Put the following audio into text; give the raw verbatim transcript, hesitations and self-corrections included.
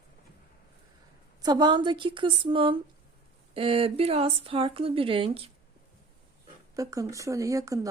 Tabandaki kısmım e, biraz farklı bir renk. Bakın şöyle yakından.